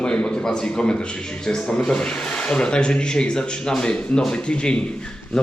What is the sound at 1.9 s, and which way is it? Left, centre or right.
A man's voice, left.